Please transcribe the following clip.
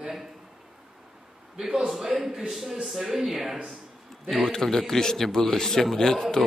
И вот когда Кришне было 7 лет, то